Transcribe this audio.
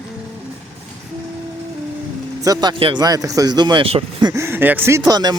Це так, як знаєте, хтось думає, що як світла немає.